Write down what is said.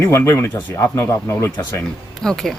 One by one వచ్చేస్తాయి. Half an hour, half an hour వచ్చేస్తాయండి. Okay.